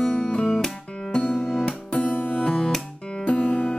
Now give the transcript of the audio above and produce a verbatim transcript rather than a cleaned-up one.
(no speech)